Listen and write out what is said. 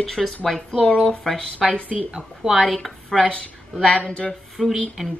Citrus, white floral, fresh, spicy, aquatic, fresh, lavender, fruity, and